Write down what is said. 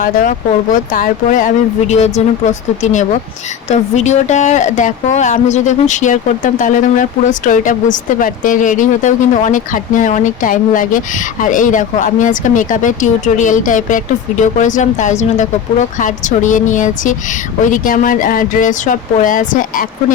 দাওয়া করব, তারপরে আমি ভিডিওর জন্য প্রস্তুতি নেব। তো ভিডিওটা দেখো, আমি যদি এখন শেয়ার করতাম তাহলে তোমরা পুরো স্টোরিটা বুঝতে পারতে। রেডি হতেও কিন্তু অনেক খাটনি হয়, অনেক টাইম লাগে। আর এই দেখো, আমি আজকে মেকআপের টিউটোরিয়াল টাইপের একটা ভিডিও করেছিলাম, তার জন্য দেখো পুরো খাট ছড়িয়ে নিয়েছি। ওইদিকে আমার ড্রেস সব পরে আছে। এখন।